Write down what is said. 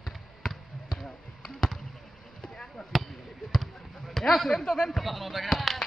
Já jsem. Vem to, vem to.